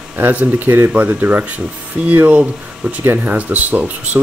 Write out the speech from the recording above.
as indicated by the direction field, which again has the slopes. So